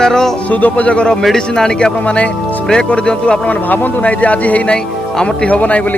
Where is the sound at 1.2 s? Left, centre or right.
Centre.